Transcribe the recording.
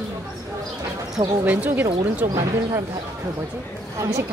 저거 왼쪽이랑 오른쪽 만드는 사람 다 그 뭐지? 방식.